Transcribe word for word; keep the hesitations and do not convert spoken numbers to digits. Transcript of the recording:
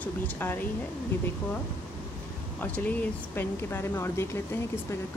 बीच आ रही है, ये देखो आप। और चलिए इस पेन के बारे में और देख लेते हैं कि इस पर।